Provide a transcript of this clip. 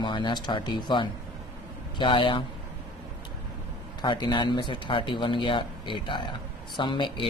-31 क्या आया, 39 में से 31 गया, 8 आया, सम में 8।